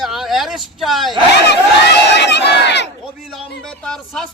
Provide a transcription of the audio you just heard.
Arrest চাই, অবিলম্বে তার।